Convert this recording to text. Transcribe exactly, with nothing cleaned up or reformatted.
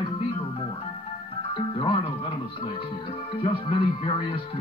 Feet or more. There are no venomous snakes here, just many various.